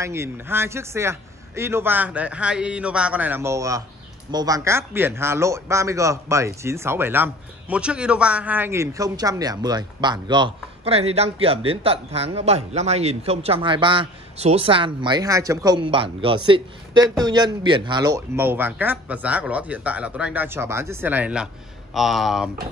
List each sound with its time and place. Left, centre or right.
0.0 s speech: centre